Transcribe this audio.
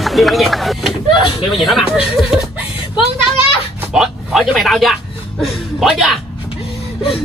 Đi bằng gì? Đi bằng gì nói nào? Buông tao ra. Bỏ cho mày tao chưa? Bỏ chưa?